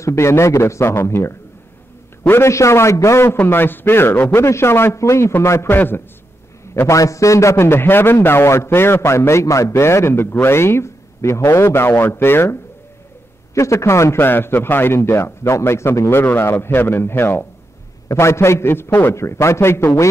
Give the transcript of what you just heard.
Would be a negative psalm here. Whither shall I go from thy spirit, or whither shall I flee from thy presence? If I ascend up into heaven, thou art there. If I make my bed in the grave, behold, thou art there. Just a contrast of height and depth. Don't make something literal out of heaven and hell. If I take, it's poetry. If I take the